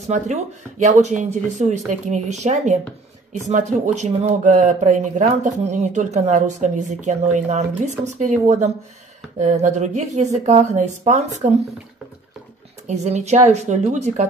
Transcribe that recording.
Смотрю, я очень интересуюсь такими вещами и смотрю очень много про иммигрантов, не только на русском языке, но и на английском с переводом, на других языках, на испанском. И замечаю, что люди,